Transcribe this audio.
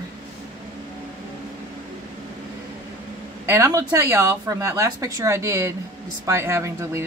And I'm going to tell y'all from that last picture I did, despite having deleted